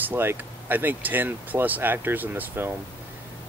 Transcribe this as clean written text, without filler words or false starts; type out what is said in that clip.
Like, I think 10 plus actors in this film.